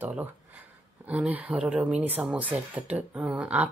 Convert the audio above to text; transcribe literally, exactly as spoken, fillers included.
അങ്ങനെ ഓരോരോ മിനി സമൂസ എടുത്തിട്ട്. ആ.